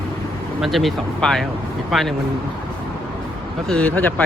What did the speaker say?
มันจะมีสองป้ายครับผมอีกป้ายหนึ่งมัน ก็คือถ้าจะไป